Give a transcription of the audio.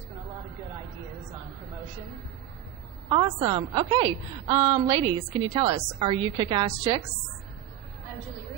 There's been a lot of good ideas on promotion. Awesome. Okay. Ladies, can you tell us, are you kick-ass chicks? I'm Julie.